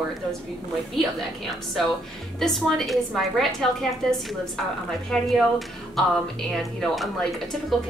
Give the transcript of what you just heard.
Those of you who might be of that camp. So this one is my rattail cactus. He lives out on my patio, and you know, unlike a typical